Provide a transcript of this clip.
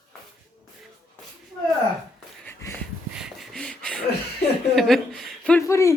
Furfuri.